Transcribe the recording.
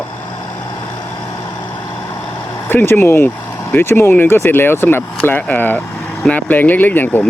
ครึ่งชั่วโมง หรือชั่วโมงหนึ่งก็เสร็จแล้วสำหรับ นาแปลงเล็ก ๆ อย่างผม